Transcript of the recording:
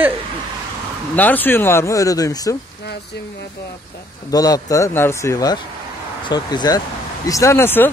Nar suyun var mı? Öyle duymuştum. Nar suyum var dolapta. Dolapta nar suyu var. Çok güzel. İşler nasıl?